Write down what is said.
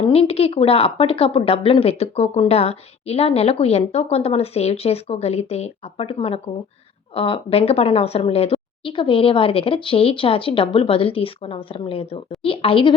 అన్నింటికీ కూడా అప్పటికప్పుడు డబ్బులను వెతుక్కోకుండా ఇలా నెలకు ఎంతో కొంత మనం సేవ్ చేసుకోగలిగితే అప్పటికి మనకు బెంగపడనవసరం లేదు. ఇక వేరే వారి దగ్గర చేయి చాచి డబ్బులు బదులు తీసుకోనవసరం లేదు. ఈ 5,000.